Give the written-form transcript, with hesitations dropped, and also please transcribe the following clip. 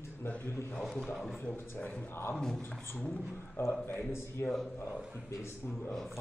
Natürlich auch unter Anführungszeichen Armut zu, weil es hier die besten